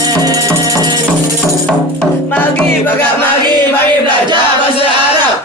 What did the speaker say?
Mari pakat mari, mari belajar bahasa Arab.